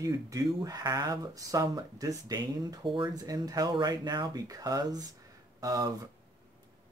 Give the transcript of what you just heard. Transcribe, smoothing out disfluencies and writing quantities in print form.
You do have some disdain towards Intel right now because of